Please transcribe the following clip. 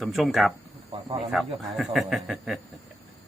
ท่านผู้ชมครับ ปอดพ่อ นี่ครับ กันมาอยู่หาเก่าเลย